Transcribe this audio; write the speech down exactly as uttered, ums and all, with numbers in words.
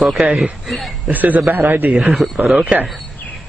Okay, this is a bad idea, but okay.